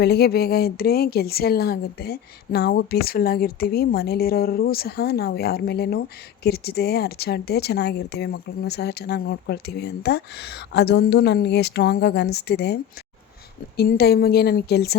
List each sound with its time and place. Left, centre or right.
0.0 s a woman's voice: left